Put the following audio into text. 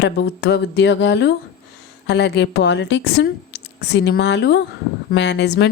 ప్రభుత్వ ఉద్యోగాలు, అలాగే పాలిటిక్స్, సినిమాలు, మేనేజ్మెంట్.